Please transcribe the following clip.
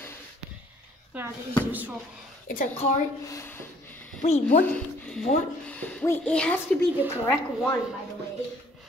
Yeah, this is useful. It's a card. Wait, what? What? Wait, it has to be the correct one, by the way.